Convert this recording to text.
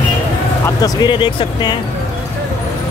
आप तस्वीरें देख सकते हैं।